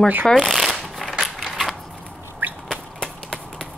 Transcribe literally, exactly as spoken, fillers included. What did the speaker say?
More card.